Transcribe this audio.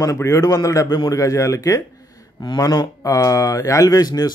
మనం ఇప్పుడు 773 గజాలకి మనం యాల్వేషన్.